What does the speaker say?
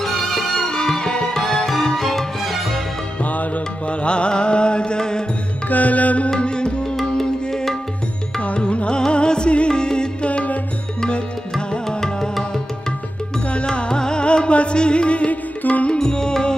මාර පරාජය කළ මුනිඳුන්ගේ කරුණා සීතල මෙත් ධාරා ගලා බසී තුන්.